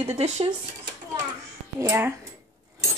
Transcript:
The dishes? Yeah. Yeah.